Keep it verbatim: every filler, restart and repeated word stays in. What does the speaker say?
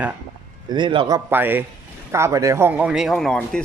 ทีนี้เราก็ไปก้าวไปในห้องห้องนี้ห้องนอนที่